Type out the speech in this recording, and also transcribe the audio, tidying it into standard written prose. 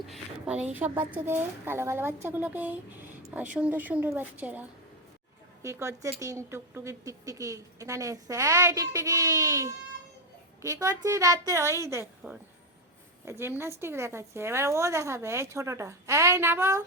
মানে এইসব বাচ্চাদের, কালো কালো বাচ্চাগুলোকে, আর সুন্দর সুন্দর বাচ্চারা। কি করছে তিন টুকটুকি টিকটিকি এখানে এসে? এই টিকটিকি, কি করছিস রাত্রে? ওই দেখুন জিমন্যাস্টিক দেখাচ্ছে, এবার ও দেখাবে। এই ছোটটা, এই নাবো।